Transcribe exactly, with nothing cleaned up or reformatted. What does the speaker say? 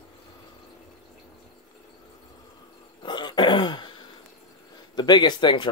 The biggest thing for